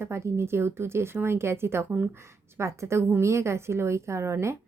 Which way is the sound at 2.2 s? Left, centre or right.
Right.